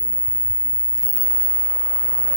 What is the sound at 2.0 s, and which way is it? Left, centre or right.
Vehicle, left.